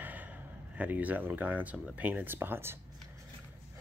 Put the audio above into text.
Had to use that little guy on some of the painted spots.